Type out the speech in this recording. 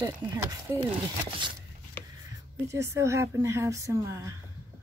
In her food. We just so happen to have some.